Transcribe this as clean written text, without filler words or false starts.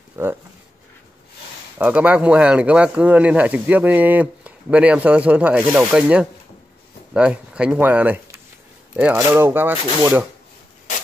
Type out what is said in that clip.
Đấy. Các bác mua hàng thì các bác cứ liên hệ trực tiếp với bên em số điện thoại trên đầu kênh nhé. Đây, Khánh Hòa này. Đấy, ở đâu đâu các bác cũng mua được.